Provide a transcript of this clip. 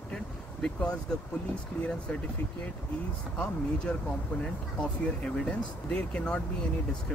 Because the police clearance certificate is a major component of your evidence. There cannot be any discrepancy.